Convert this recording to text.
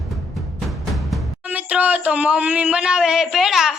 મિત્રો, તો મમ્મી બનાવે હે પેડા.